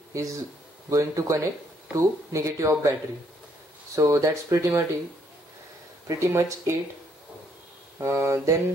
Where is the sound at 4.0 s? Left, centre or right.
Right.